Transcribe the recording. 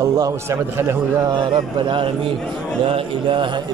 اللهم وسع مدخله يا رب العالمين. لا إله.